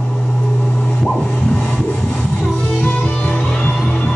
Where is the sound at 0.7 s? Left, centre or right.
Left.